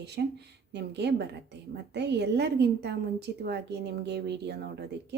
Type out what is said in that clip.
ನಿಮಗೆ ಬರುತ್ತೆ ಮತ್ತು ಎಲ್ಲರಿಗಿಂತ ಮುಂಚಿತವಾಗಿ ನಿಮಗೆ ವಿಡಿಯೋ ನೋಡೋದಕ್ಕೆ.